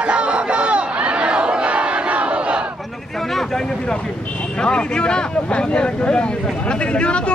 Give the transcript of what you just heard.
हम लोग जाएंगे फिर। प्रतिनिधि हो ना।